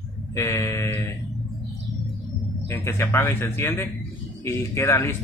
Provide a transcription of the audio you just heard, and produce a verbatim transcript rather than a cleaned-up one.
eh, en que se apaga y se enciende y queda listo.